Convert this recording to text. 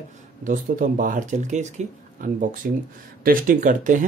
दोस्तों। तो हम बाहर चल के इसकी अनबॉक्सिंग टेस्टिंग करते हैं।